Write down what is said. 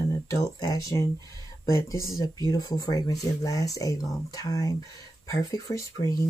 An adult fashion, but this is a beautiful fragrance. It lasts a long time. Perfect for spring.